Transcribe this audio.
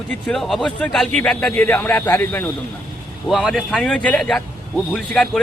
উচিত ছিল অবশ্যই কালকেই ব্যাগটা দিয়ে দেয়, আমরা এত হ্যারাসমেন্ট হতাম না। ও আমাদের স্থানীয় ছেলে, যাক ও ভুল স্বীকার করে।